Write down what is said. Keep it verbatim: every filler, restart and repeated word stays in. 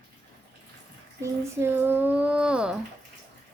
บิงซู